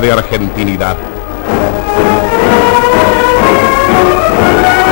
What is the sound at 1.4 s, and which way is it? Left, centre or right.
Music, centre.